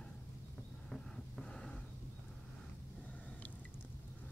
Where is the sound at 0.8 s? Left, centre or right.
Centre.